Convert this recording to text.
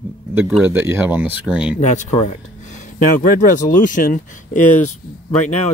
the grid that you have on the screen. That's correct. Now, grid resolution is, right now